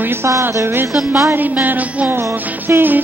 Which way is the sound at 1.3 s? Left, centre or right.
Right.